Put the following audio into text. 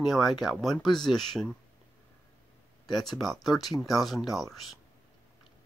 Now I got one position that's about $13,000.